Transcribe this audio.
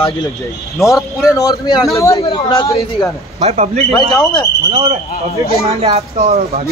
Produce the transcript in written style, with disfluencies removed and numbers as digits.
आग ही लग जाएगी। नॉर्थ, पूरे नॉर्थ में आग लग जाएगी, इतना क्रेजी गाना है। भाई पब्लिक भाई जाऊं मैं? पब्लिक डिमांड है आपका और भाभी।